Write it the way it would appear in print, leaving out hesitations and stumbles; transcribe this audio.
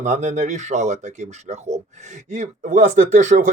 Не нарішала таким шляхом. І, власне, те, що я